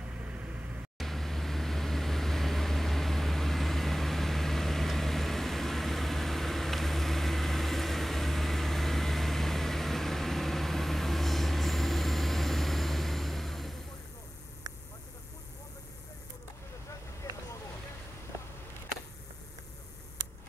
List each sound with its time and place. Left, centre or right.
0.2 s vehicle: centre
0.9 s vehicle: centre